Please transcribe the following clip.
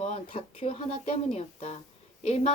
건 다큐 하나 때문이었다. 1만.